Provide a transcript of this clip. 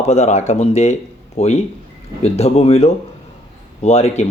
ఆపద రాకముందే పోయి యుద్ధభూమిలో వారికి.